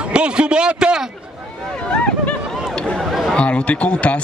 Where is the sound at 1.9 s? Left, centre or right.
Left.